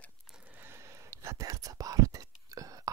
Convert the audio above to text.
La terza parte.